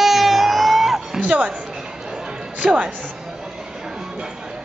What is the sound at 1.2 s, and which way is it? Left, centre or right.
Speech, right.